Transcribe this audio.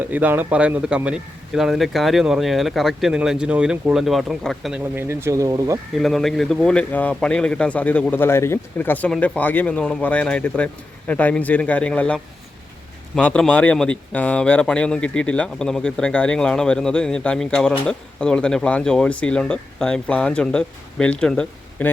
ഇതാണ് പറയുന്നത് കമ്പനി. ഇതാണ് ഇതിന്റെ കാര്യം എന്ന് പറഞ്ഞു കഴിഞ്ഞാൽ കറക്റ്റ് നിങ്ങൾ എഞ്ചിൻ ഓയിലും കൂളൻറ്റ് വാട്ടറും കറക്റ്റ് നിങ്ങൾ മെയിൻറ്റെയിൻ ചെയ്ത് ഓടുക. ഇല്ലെന്നുണ്ടെങ്കിൽ ഇതുപോലെ പണികൾ കിട്ടാൻ സാധ്യത കൂടുതലായിരിക്കും. ഇത് കസ്റ്റമറിന്റെ ഭാഗ്യം എന്ന് വേണം പറയാനായിട്ട്. ഇത്രയും ടൈമിങ് ചെയിനും കാര്യങ്ങളെല്ലാം മാത്രം മാറിയാൽ മതി, വേറെ പണിയൊന്നും കിട്ടിയിട്ടില്ല. അപ്പോൾ നമുക്ക് ഇത്രയും കാര്യങ്ങളാണ് വരുന്നത്. ഇനി ടൈമിംഗ് കവറുണ്ട്, അതുപോലെ തന്നെ ഫ്ലാഞ്ച് ഓയിൽ സീലുണ്ട്, ടൈം ഫ്ലാഞ്ച് ഉണ്ട്, ബെൽറ്റ് ഉണ്ട്. പിന്നെ.